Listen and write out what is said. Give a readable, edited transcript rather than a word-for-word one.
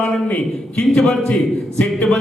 కించపరిచి Shetty.